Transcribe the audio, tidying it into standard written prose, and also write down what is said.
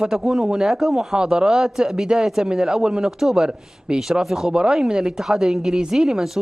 تكون هناك محاضرات بداية من الأول من أكتوبر بإشراف خبراء من الاتحاد الإنجليزي لمنسوب.